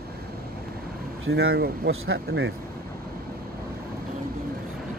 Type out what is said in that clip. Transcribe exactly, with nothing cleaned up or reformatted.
Do you know what, what's happening? I don't.